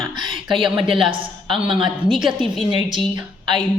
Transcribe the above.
Kaya madalas ang mga negative energy ay